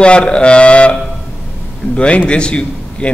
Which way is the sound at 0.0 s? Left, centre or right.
Left.